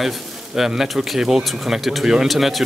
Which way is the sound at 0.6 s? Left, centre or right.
Centre.